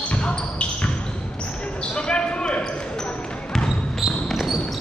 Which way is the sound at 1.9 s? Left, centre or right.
Left.